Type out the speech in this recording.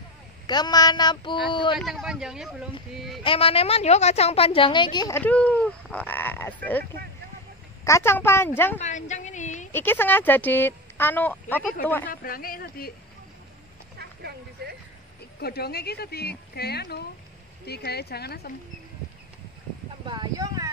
Kemanapun. Kacang panjangnya belum di Eman-eman yo kacang panjangnya iki. Aduh, awas. Oke. Kacang panjang. Panjang ini. Iki sengaja di anu apa tua. Sabrange iso di sabrang dhisik. Godhonge iki iso digawe anu, digawe jangan asem. Tembayong.